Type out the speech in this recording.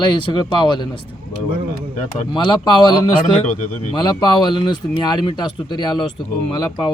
हे सगळं पावालं नसतं. बरोबर ना? त्यात मला पावालं नसतं. ॲडमिट होते तुम्ही. मला पावालं नसतं. मी ॲडमिट असतो तरी आलो असतो, पण मला पाव.